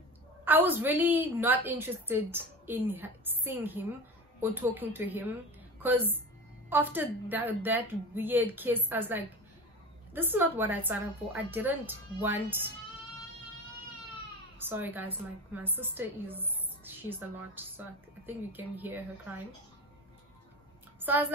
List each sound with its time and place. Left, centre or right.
0.5 s a woman's voice: centre
14.7 s a woman's voice: centre
21.0 s a woman's voice: centre